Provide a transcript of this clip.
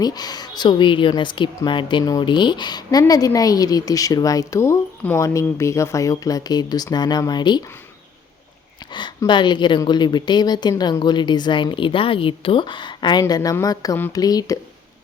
So ವಿಡಿಯೋನ skip ಮಾಡದೆ ನೋಡಿ. ನನ್ನ ದಿನ ಈ ರೀತಿ ಶುರುವಾಯಿತು. ಮಾರ್ನಿಂಗ್ ಬೇಗ 5 ಓ ಕ್ಲಾಕ್ಗೆ ಎದ್ದು ಸ್ನಾನ ಮಾಡಿ ಬಾಗಿಲಿಗೆ ರಂಗೋಲಿ ಬಿಟ್ಟೆ. ಇವತ್ತಿನ ರಂಗೋಲಿ ಡಿಸೈನ್ ಇದಾಗಿತ್ತು. ಆ್ಯಂಡ್ ನಮ್ಮ ಕಂಪ್ಲೀಟ್.